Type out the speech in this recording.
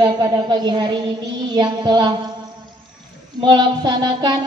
Pada pagi hari ini yang telah melaksanakan.